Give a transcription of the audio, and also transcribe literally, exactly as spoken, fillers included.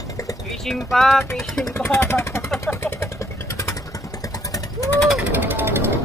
Fishing pa, fishing pa.